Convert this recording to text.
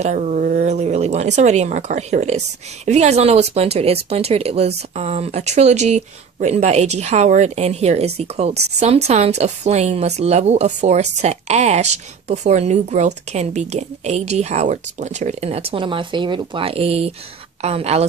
That I really, really want. It's already in my cart. Here it is. If you guys don't know what Splintered is, Splintered, it was a trilogy written by A.G. Howard, and here is the quote. Sometimes a flame must level a forest to ash before new growth can begin. A.G. Howard, Splintered. And that's one of my favorite YA Alice.